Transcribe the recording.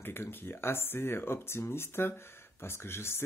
Quelqu'un qui est assez optimiste parce que je sais.